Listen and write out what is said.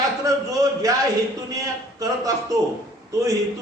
शास्त्र जो ज्या हेतूने करत असतो तो हेतू.